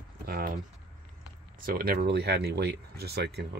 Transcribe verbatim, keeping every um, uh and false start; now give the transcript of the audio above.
Um, so it never really had any weight. Just like, you know,